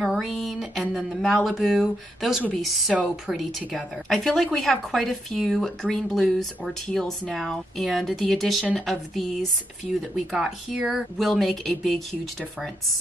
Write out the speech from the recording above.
Marine and then the Malibu. Those would be so pretty together. I feel like we have quite a few green blues or teals now, and the addition of these few that we got here will make a big, huge difference.